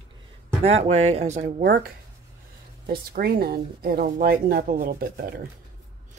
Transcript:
That way, as I work this green in, it'll lighten up a little bit better.